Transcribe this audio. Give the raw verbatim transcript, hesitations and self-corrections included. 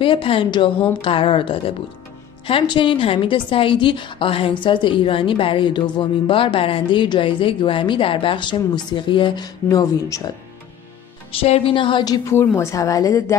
پنجاهم قرار داده بود. همچنین حمید سعیدی، آهنگساز ایرانی، برای دومین بار برنده جایزه گرمی در بخش موسیقی نوین شد. شروین حاجی پور متولد.